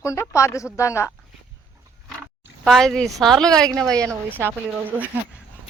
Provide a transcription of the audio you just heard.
కుంటే పాది శుద్ధంగా 10 సార్లు కడిగినవయ్యా నువ్వు ఈ చేపలు ఈరోజు.